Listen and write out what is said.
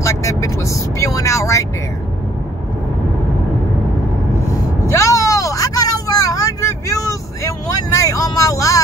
Like that bitch was spewing out right there. Yo, I got over 100 views in one night on my live.